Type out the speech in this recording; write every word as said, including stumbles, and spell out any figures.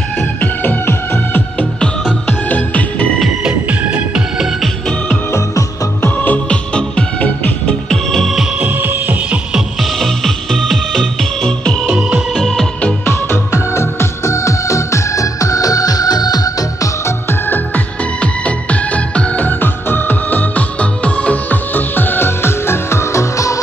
(no speech)